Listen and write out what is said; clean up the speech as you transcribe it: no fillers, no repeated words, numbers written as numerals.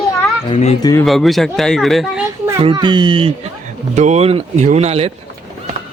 आणि तुम्ही बघू शकता, इकडे फ्रुटी दोन घेऊन आलेत.